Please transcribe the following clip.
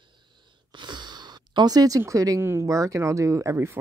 I'll say it's including work, and I'll do every 4.